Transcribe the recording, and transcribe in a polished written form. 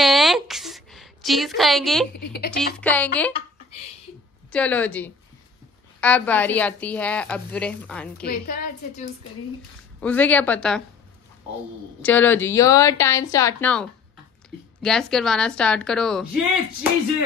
Next चीज खाएंगे, चीज खाएंगे। चलो जी, अब बारी आती है अब्दुलरहमान की। अच्छा चूज करी। उसे क्या पता। चलो जी, your time start now. Guess करवाना स्टार्ट करो। ये चीज।